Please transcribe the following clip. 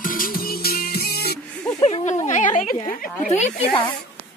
Itu iki ta.